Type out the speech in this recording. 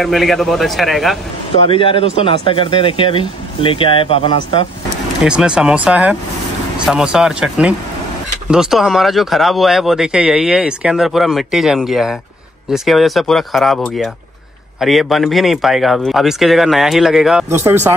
मिल गया तो बहुत अच्छा रहेगा। तो अभी जा रहे हैं दोस्तों नाश्ता करते हैं। देखिए अभी लेके आए पापा नाश्ता, इसमें समोसा है, समोसा और चटनी। दोस्तों हमारा जो ख़राब हुआ है वो देखिए यही है, इसके अंदर पूरा मिट्टी जम गया है जिसकी वजह से पूरा ख़राब हो गया और ये बन भी नहीं पाएगा अभी, अब इसके जगह नया ही लगेगा। दोस्तों अभी शाम।